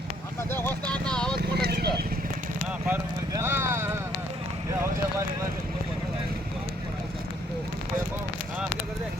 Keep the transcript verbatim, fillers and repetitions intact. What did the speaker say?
अण्णा द्या होस ना अण्णा, आवाज मोठा तुमचा. हा, हा, हा.